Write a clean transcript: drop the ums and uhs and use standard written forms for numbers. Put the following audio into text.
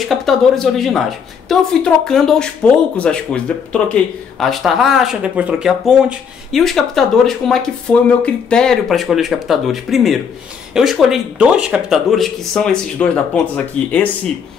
Captadores originais. Então eu fui trocando aos poucos as coisas. Eu troquei as tarraxas, depois troquei a ponte. E os captadores, como é que foi o meu critério para escolher os captadores? Primeiro, eu escolhi dois captadores, que são esses dois da pontas aqui. Esse